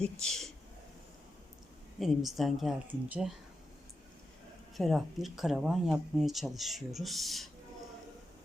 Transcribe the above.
Elimizden geldiğince ferah bir karavan yapmaya çalışıyoruz.